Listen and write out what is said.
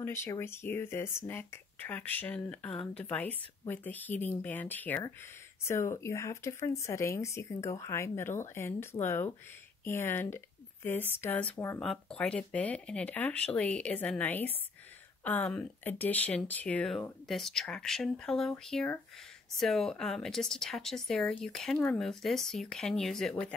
I want to share with you this neck traction device with the heating band here. So you have different settings. You can go high, middle, and low, and this does warm up quite a bit, and it actually is a nice addition to this traction pillow here. So it just attaches there. You can remove this, so you can use it without.